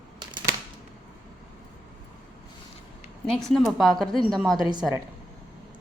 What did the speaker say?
Next நம்ம பார்க்குறது இந்த மாதிரி சரடு.